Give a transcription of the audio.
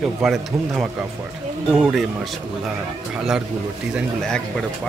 একেবারে ধুমধামাকা অফার। ওরে মাশাআল্লাহ, কালারগুলো ডিজাইনগুলো একবারে।